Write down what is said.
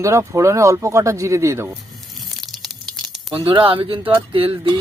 বন্ধুরা, ফোড়নে অল্প কটা জিরে দিয়ে দেবো। বন্ধুরা, আমি কিন্তু আর তেল দিই।